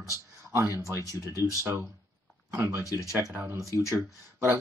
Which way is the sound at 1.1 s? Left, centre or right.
Left.